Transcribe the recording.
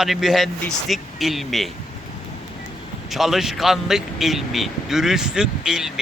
Mühendislik ilmi, çalışkanlık ilmi, dürüstlük ilmi.